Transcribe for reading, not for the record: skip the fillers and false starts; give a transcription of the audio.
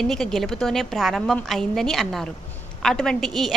ఎన్నిక గెలుపుతోనే ప్రారంభం అయిందని అన్నారు. అటువంటి ఈ